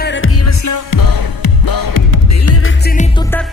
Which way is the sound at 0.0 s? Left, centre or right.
Left.